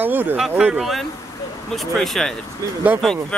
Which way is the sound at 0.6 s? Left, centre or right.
Centre.